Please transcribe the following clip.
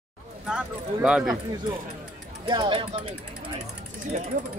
Labi.